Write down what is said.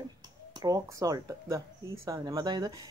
Rock salt, ഇതാ ഈ സാധനം. അതായത്